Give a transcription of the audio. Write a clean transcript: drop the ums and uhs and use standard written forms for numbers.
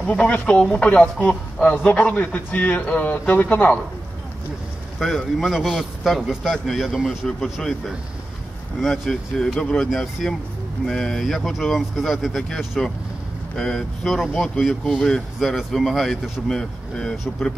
В обов'язковому порядку заборонити ці телеканали. Та у мене голос так достатньо, я думаю, що ви почуєте. Значить, доброго дня всім. Я хочу вам сказати таке, що цю роботу, яку ви зараз вимагаєте, щоб припинити.